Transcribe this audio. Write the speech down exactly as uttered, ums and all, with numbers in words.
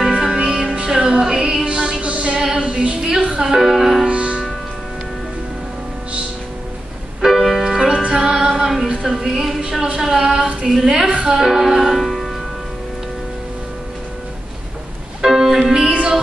ולפעמים כשלא רואים אני כותב בשבילך את כל אותם המכתבים שלא שלחתי לך. אני זוכר.